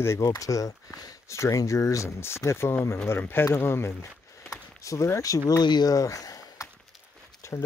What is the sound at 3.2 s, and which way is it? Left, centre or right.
Speech, left.